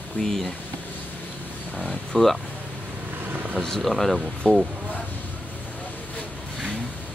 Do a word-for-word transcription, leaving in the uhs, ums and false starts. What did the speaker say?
Quy này, à, phượng, ở giữa là đầu của phù.